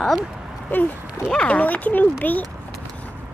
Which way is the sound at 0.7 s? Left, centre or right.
Left.